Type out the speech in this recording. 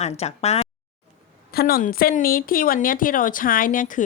อ่านจากป้าย ถนนเส้นนี้ที่วันนี้ที่เราใช้เนี่ยคือ